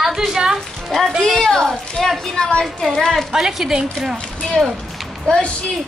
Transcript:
Já. É aqui, ó. Tem aqui na loja Terapia. Olha aqui dentro, ó. Aqui, ó. Oxi.